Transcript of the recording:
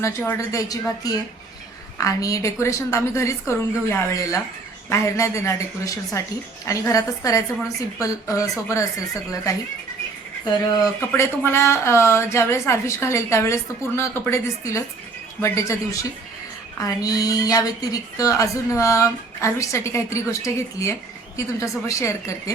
जेवणाची ऑर्डर द्यायची बाकी आहे आणि डेकोरेशन तर आम्ही घरीच करून घेऊ या वेळेला, बाहेर नाही देणार डेकोरेशनसाठी आणि घरातच करायचं म्हणून सिम्पल सोबर असेल सगळं काही. तर कपडे तुम्हाला ज्यावेळेस आर्विश घालेल त्यावेळेस तर पूर्ण कपडे दिसतीलच बड्डेच्या दिवशी. आणि या व्यतिरिक्त अजून आर्विशसाठी काहीतरी गोष्ट घेतली आहे, ती तुमच्यासोबत शेअर करते.